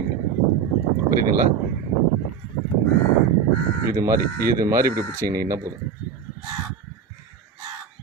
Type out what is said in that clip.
புரியுதுங்களா? இது மாதிரி இப்படி பிடிச்சிங்கன்னா போதும்.